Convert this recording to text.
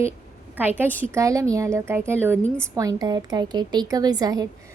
काय काय शिकायला मिळालं, काय काय लर्निंग्स पॉईंट आहेत, काय काय टेकअवेज आहेत.